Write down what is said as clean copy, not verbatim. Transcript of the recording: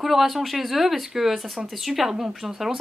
Coloration chez eux parce que ça sentait super bon en plus dans le salon.